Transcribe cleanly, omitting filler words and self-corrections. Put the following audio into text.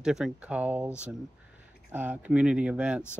Different calls and community events.